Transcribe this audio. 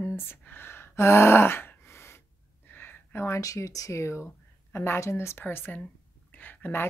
I want you to imagine this person. Imagine.